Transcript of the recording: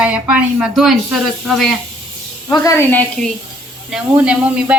પાણીમાં ધોઈને સરસ હવે વઘારી નાખવી ને હું ને મમ્મી.